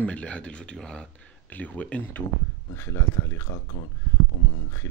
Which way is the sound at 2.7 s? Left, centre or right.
Left.